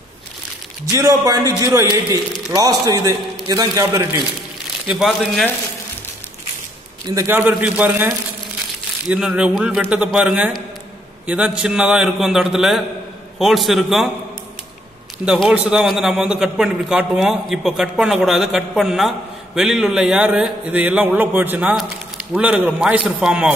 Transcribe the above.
0.080 last இதுதான் capillary tube. இது பார்த்துங்க, இந்த கேபிலரி டியூப் பாருங்க, இதனுடைய உள் வெட்டத்தை பாருங்க. இதுதான் சின்னதாக இருக்கும். அந்த இடத்துல ஹோல்ஸ் இருக்கும். இந்த ஹோல்ஸ் தான் வந்து நம்ம வந்து கட் பண்ணி இப்படி காட்டுவோம். இப்போ கட் பண்ணக்கூடாது. கட் பண்ணால் வெளியில் உள்ள ஏர் இது எல்லாம் உள்ளே போயிடுச்சுன்னா உள்ளே இருக்கிற மாய்ஸ்சர் ஃபார்ம் ஆகும்.